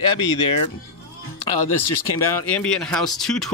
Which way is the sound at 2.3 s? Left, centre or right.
Centre.